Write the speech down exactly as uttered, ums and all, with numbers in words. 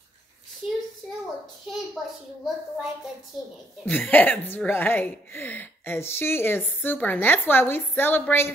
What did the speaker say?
She's still a kid, but she looked like a teenager. That's right. And she is super. And that's why we celebrate.